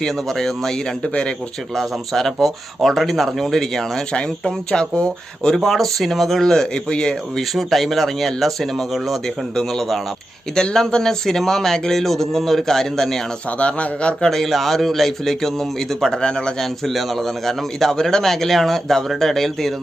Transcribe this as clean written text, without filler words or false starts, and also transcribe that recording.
എന്ന് പറയുന്ന ഈ രണ്ട് പേരെ കുറിച്ചിട്ടുള്ള സംസാരം ഇപ്പോൾ ഓൾറെഡി നിറഞ്ഞുകൊണ്ടിരിക്കുകയാണ്. ഷൈൻ ടോം ചാക്കോ ഒരുപാട് സിനിമകളിൽ ഇപ്പോൾ ഈ വിഷു ടൈമിൽ ഇറങ്ങിയ എല്ലാ സിനിമകളിലും അദ്ദേഹം ഉണ്ട് എന്നുള്ളതാണ്. ഇതെല്ലാം തന്നെ സിനിമാ മേഖലയിൽ ഒതുങ്ങുന്ന ഒരു കാര്യം തന്നെയാണ്. സാധാരണക്കാർക്കിടയിൽ ആ ഒരു ലൈഫിലേക്കൊന്നും ഇത് പടരാനുള്ള ചാൻസ് ഇല്ല എന്നുള്ളതാണ്. കാരണം ഇത് അവരുടെ മേഖലയാണ്, ഇത് അവരുടെ ഇടയിൽ തീരുന്ന.